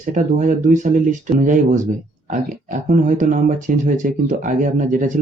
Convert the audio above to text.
সেটা 2002 সালের লিস্ট অনুযায়ী বসবে। আগে, এখন হয়তো নাম্বার চেঞ্জ হয়েছে, কিন্তু আগে আপনার যেটা ছিল।